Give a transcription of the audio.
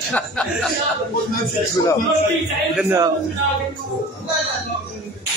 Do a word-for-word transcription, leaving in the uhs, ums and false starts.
بسم الله. إذن.